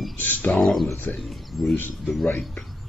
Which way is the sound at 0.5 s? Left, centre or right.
Centre.